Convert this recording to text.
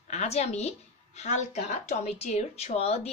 আজ আমি হালকা টমেটোর ছোঁয়া দিয়ে।